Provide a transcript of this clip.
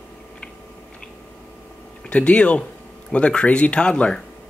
To deal with a crazy toddler.